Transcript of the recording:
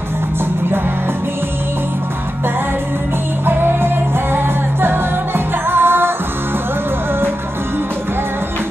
チラ見丸見えた止めが。